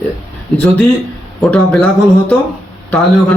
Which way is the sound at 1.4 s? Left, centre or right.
Centre.